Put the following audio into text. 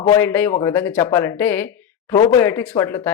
Boiled అయ్యి ఒక విధంగా చెప్పాలంటే ప్రోబయోటిక్స్ వాటిలో.